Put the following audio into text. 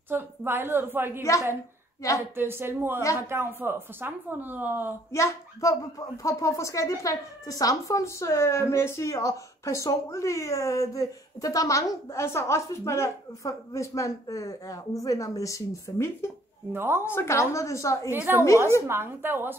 Så vejleder du folk i, hvordan at selvmordet har gavn for samfundet? Og Ja, på forskellige plan. Det samfundsmæssige og personlige. Der er mange, altså også hvis man er uvenner med sin familie, så gavner det så ens Det er der jo familie. også mange. Der er jo også